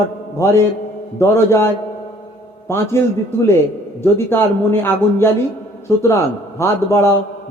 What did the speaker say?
ঘরের দরজায় পাঁচিল তুলে যদি তার মনে আগুন জ্বালি। সুতরাং হাত বাড়াও।